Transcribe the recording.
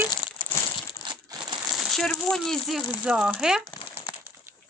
Червоні зігзаги.